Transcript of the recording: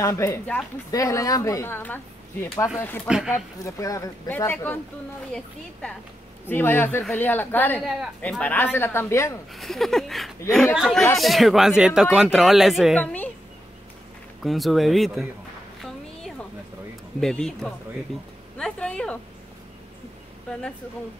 Hambre. Ya, pues, déjela, hambre. Nada más. Si pasa de aquí para acá, pues, le puede besar. Vete con tu noviecita. Sí, vaya a hacer feliz a la Karen. Embarácela también. Sí. Y llévele chocolate. Juancito, contrólese. Con su bebito. Con mi hijo. Nuestro hijo. Bebito. Bebito. Nuestro hijo. Pero no es con